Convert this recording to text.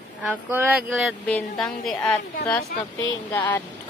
Aku lagi lihat bintang di atas tapi nggak ada.